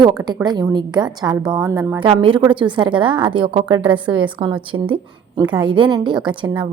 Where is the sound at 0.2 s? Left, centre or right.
Centre.